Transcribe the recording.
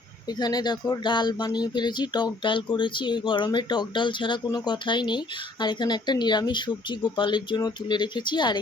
এখানে দেখো ডাল বানিয়ে ফেলেছি, টক ডাল করেছি। এই গরমে টক ডাল ছাড়া কোনো কথাই নেই। আর এখানে একটা নিরামিষ সবজি গোপালের জন্য তুলে রেখেছি। আর।